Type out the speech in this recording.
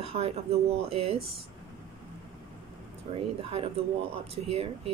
Height of the wall is, sorry, the height of the wall up to here